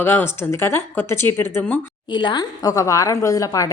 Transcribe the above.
వస్తుంది కదా కొత్త చీపురు దుమ్ము. ఇలా ఒక వారం రోజుల పాటు.